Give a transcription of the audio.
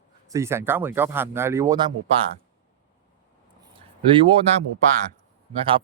499,000นะรีโวหน้าหมูป่า รีโวหน้าหมูป่านะครับ